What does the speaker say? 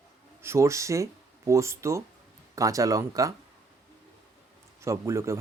সর্ষে, পোস্ত, কাঁচা লঙ্কা সবগুলোকে।